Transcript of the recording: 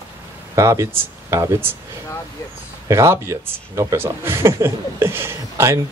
Rabitz, Rabitz. Rabietz, noch besser. Ein